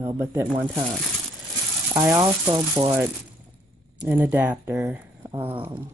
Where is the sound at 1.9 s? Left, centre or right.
Centre.